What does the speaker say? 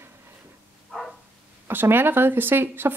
Og som jeg allerede kan se, så